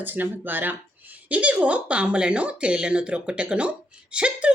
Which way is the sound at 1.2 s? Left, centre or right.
Right.